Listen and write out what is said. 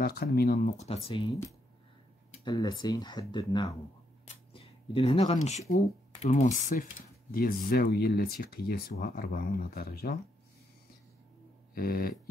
انطلاقا من النقطتين اللتين حددناهما. إذن هنا غنشئو المنصف ديال الزاوية التي قياسها 40 درجة.